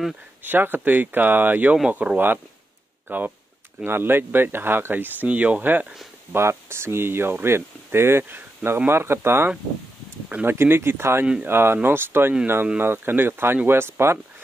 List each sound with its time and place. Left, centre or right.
0.4 s speech: right
6.3 s speech: right